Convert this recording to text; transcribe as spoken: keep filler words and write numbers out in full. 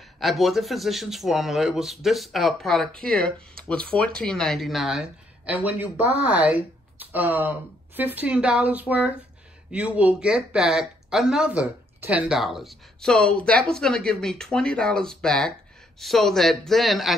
I bought the Physicians Formula. It was this uh, product here was fourteen ninety-nine. And when you buy um, fifteen dollars worth, you will get back another ten dollars. So that was gonna give me twenty dollars back, so that then I